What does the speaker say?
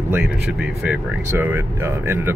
lane it should be favoring. So it ended up